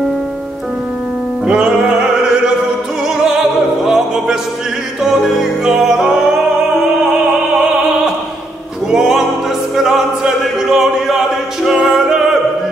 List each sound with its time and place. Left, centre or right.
1.4 s music: centre
3.8 s music: centre
8.9 s opera: centre
9.8 s music: centre